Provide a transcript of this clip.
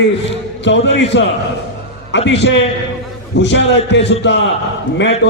Chaudhari sir अतिशय हुशार आहेत ते सुद्धा मॅट.